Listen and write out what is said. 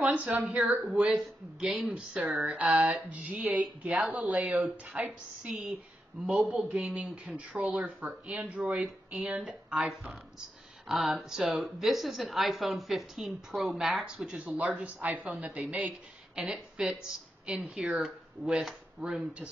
So I'm here with GameSir G8 Galileo Type-C mobile gaming controller for Android and iPhones. So this is an iPhone 15 Pro Max, which is the largest iPhone that they make, and it fits in here with room to